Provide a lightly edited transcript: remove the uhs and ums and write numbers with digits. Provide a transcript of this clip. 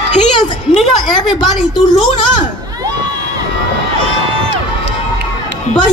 He is nigga everybody through Luna. But.